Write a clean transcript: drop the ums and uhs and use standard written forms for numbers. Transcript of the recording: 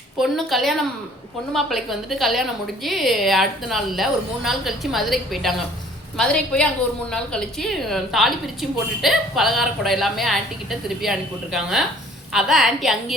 பொண்ணு மாப்பிள்ளைக்கு வந்துட்டு கல்யாணம் முடிஞ்சு அடுத்த நாள் இல்லை, ஒரு 3 நாள் கழித்து மதுரைக்கு போயிட்டாங்க. மதுரைக்கு போய் அங்கே ஒரு 3 நாள் கழித்து தாலி பிரிச்சும் போட்டுட்டு பலகார குடம் எல்லாமே ஆன்ட்டி கிட்ட திருப்பி அனுப்பி விட்ருக்காங்க. அதான் ஆன்ட்டி அங்கேயே.